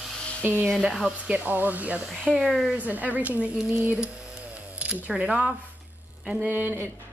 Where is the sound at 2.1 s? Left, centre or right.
Centre.